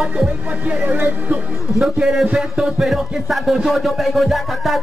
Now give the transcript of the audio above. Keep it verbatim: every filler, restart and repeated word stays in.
En cualquier evento. No quiere eventos, pero que salgo yo, yo vengo ya cantando.